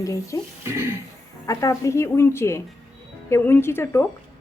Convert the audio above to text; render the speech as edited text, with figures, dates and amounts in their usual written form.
घ्यायची. आता आपली ही उंची आहे, हे उंचीचं टोक.